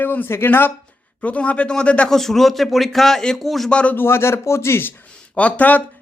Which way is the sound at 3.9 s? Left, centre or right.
Left.